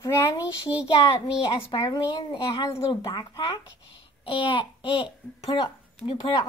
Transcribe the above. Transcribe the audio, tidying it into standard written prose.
Grammy, she got me a Spider-Man. It has a little backpack, and you put it.